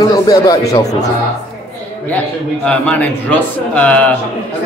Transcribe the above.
A little bit about yourself, Russell. Yeah, my name's Russ.